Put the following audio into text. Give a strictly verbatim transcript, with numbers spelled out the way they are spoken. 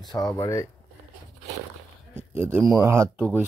চাব পাৰে, ইয়াতে মোৰ হাতটো গৈছে।